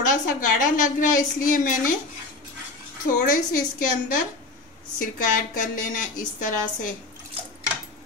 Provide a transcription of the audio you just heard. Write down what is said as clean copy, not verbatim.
थोड़ा सा गाढ़ा लग रहा है, इसलिए मैंने थोड़े से इसके अंदर सिरका ऐड कर लेना है इस तरह से।